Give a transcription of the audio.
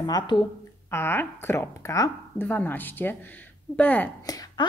Tematu A.12b. A.